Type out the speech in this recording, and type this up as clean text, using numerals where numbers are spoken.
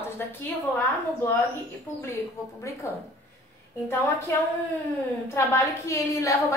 Daqui eu vou lá no blog e publico, vou publicando. Então aqui é um trabalho que ele leva